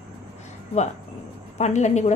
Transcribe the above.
పండ్లన్నీ కూడా.